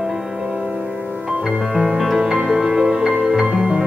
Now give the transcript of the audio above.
(no speech)